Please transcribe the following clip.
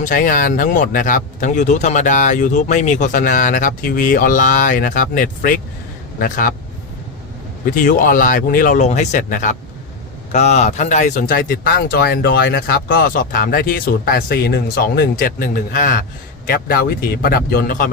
ใช้งานทั้งหมดนะครับ ทั้ง YouTube ธรรมดา YouTube ไม่มีโฆษณานะครับ ทีวีออนไลน์นะครับ Netflix นะครับ วิทยุออนไลน์พวกนี้เราลงให้เสร็จนะครับ ก็ท่านใดสนใจติดตั้งจอ Android นะครับ ก็สอบถามได้ที่ 0841217115 แก๊ปดาววิถีประดับยนต์นคร